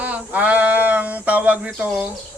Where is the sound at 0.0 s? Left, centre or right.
Centre.